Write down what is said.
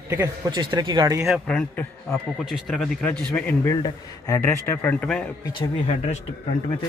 ठीक है, कुछ इस तरह की गाड़ी है। फ्रंट आपको कुछ इस तरह का दिख रहा है जिसमें इनबिल्ट हेडरेस्ट है फ्रंट में, पीछे भी हेडरेस्ट फ्रंट में थे।